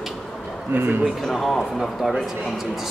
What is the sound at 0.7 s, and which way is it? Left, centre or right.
Speech, right.